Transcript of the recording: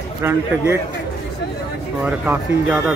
Front gate और काफ़ी ज़्यादा।